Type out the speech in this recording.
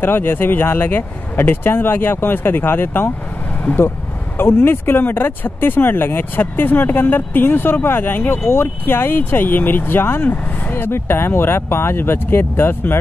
रहो जैसे भी जहाँ लगे। डिस्टेंस बाकी आपको मैं इसका दिखा देता हूँ। तो 19 किलोमीटर है, 36 मिनट लगेंगे। 36 मिनट के अंदर 300 रुपये आ जाएंगे, और क्या ही चाहिए मेरी जान। अभी टाइम हो रहा है 5:10।